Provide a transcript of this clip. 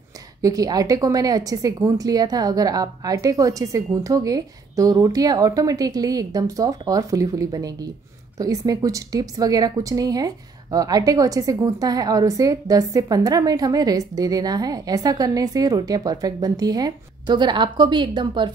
क्योंकि आटे को मैंने अच्छे से गूंथ लिया था। अगर आप आटे को अच्छे से गूंथोगे तो रोटियां ऑटोमेटिकली एकदम सॉफ्ट और फुली फुली बनेगी। तो इसमें कुछ टिप्स वगैरह कुछ नहीं है। आटे को अच्छे से गूंथना है और उसे 10 से 15 मिनट हमें रेस्ट दे देना है। ऐसा करने से रोटियां परफेक्ट बनती है। तो अगर आपको भी एकदम परफेक्ट